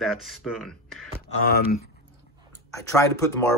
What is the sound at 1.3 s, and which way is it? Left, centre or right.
Speech, left.